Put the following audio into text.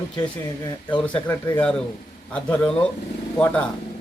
చేసి ఎవరు సెక్రటరీ గారు ఆధ్వర్యంలో కోట.